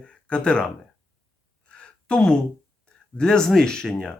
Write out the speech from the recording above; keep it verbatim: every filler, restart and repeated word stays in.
катерами. Тому для знищення